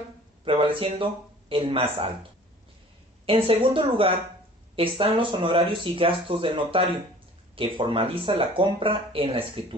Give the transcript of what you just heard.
Prevaleciendo el más alto. En segundo lugar están los honorarios y gastos del notario, que formaliza la compra en la escritura.